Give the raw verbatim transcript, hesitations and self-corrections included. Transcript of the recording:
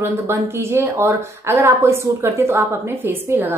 तुरंत बंद कीजिए और अगर आपको सूट करती है तो आप अपने फेस पे लगा।